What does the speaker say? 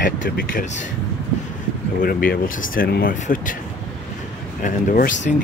Had to, because I wouldn't be able to stand on my foot. And the worst thing